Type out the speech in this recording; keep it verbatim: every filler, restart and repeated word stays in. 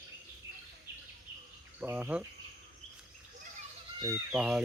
পাহাড়, এই পাহাড়।